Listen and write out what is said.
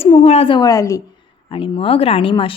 मोहळाजवळ आली आणि मग राणी माशी.